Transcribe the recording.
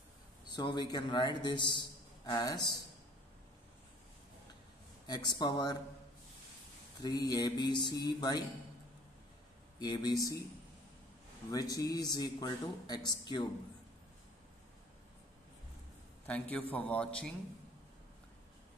So we can write this as x power 3 ABC by ABC, which is equal to x cube. Thank you for watching.